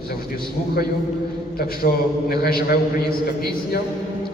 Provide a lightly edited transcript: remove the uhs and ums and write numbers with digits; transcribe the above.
Завжди слухаю. Так що нехай живе українська пісня.